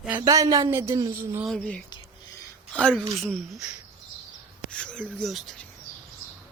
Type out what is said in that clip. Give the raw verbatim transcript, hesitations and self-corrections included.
Yani benden neden uzun olabilir ki? Harbi uzunmuş. Şöyle bir göstereyim.